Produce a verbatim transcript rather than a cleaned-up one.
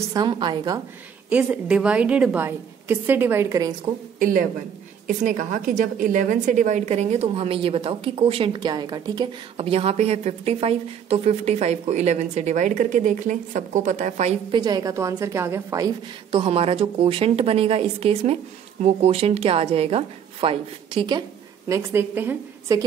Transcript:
सम आएगा is divided by, किससे divide करें इसको, इलेवन। इसने कहा कि जब इलेवन से डिवाइड करेंगे तो हमें ये बताओ कि कोशेंट क्या आएगा, ठीक है। अब यहाँ पे है फिफ्टी फाइव, तो फिफ्टी फाइव को इलेवन से डिवाइड करके देख लें, सबको पता है फाइव पे जाएगा तो आंसर क्या आ गया फाइव। तो हमारा जो कोशेंट बनेगा इस केस में वो कोशेंट क्या आ जाएगा फाइव, ठीक है। नेक्स्ट देखते हैं सेकेंड।